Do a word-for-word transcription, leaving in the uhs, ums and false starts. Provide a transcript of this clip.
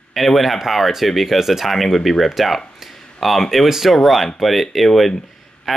And it wouldn't have power too, because the timing would be ripped out. Um, it would still run, but it, it would,